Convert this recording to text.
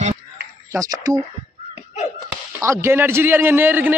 Last 2. Again அடிச்சிருக்காருங்க நேருக்கு.